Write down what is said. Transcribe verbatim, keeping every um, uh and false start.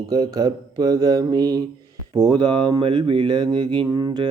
கற்பகமே. போதாமல் விளங்குகின்ற.